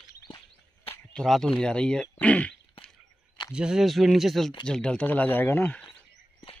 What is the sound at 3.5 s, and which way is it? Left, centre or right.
Speech, centre.